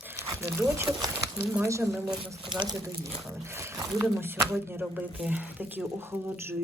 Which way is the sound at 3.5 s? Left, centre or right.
Right.